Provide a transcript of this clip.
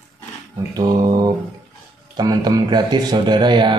Untuk teman-teman kreatif saudara yang